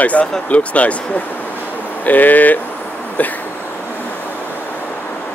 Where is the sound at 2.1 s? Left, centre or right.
Left.